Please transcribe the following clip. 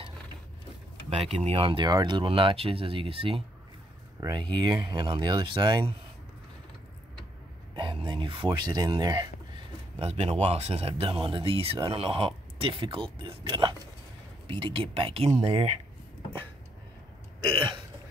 Back in the arm, there are little notches, as you can see, right here and on the other side. And then you force it in there. Now, it's been a while since I've done one of these, so I don't know how difficult it's gonna be to get back in there. Ugh.